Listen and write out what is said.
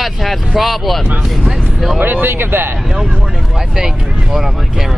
Has problems. What do you think of that? No warning. I think, hold on, my camera.